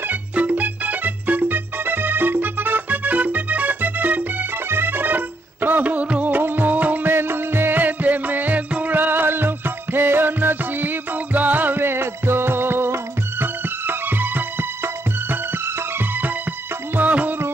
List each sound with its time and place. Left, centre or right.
0.1 s music: right
16.9 s music: right